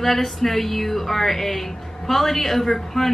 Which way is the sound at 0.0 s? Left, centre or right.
Centre.